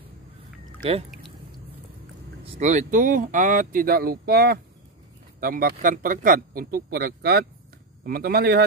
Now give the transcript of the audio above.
Oke. Setelah itu tidak lupa tambahkan perekat. Untuk perekat, teman-teman lihat.